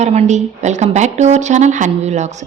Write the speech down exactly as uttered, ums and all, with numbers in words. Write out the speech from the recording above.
అండి, welcome back to our channel Hanvi vlogs.